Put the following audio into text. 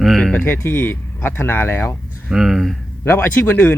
เป็นประเทศที่พัฒนาแล้ว แล้วอาชีพอื่นๆ